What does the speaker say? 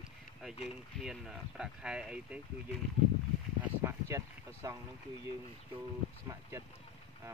យើងគ្មានប្រាក់ខែអីទេគឺយើងស្ម័គ្រចិត្តព្រះសង្ឃហ្នឹងគឺយើងចូលស្ម័គ្រចិត្ត។